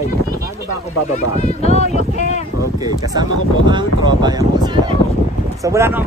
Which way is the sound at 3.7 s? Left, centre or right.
Centre.